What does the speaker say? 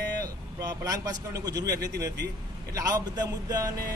Plan pass કરવાની કોઈ જરૂરિયાત રહેતી નથી. એટલે આવા બધા મુદ્દાને.